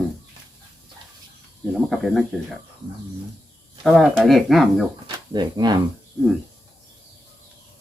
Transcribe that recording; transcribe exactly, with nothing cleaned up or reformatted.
นี่แล้วมันก็เป็นนักเขียนครับแต่ว่าก็เลขงามอยู่ เด็กงาม อืม